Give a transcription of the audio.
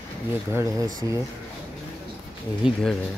ये घर है, यही घर है।